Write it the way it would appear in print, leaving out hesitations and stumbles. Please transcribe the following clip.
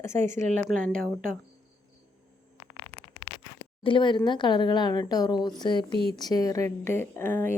സൈസിലുള്ള പ്ലാന്റ് ആവും കേട്ടോ. ഇതിൽ വരുന്ന കളറുകളാണ് കേട്ടോ rose, peach, red.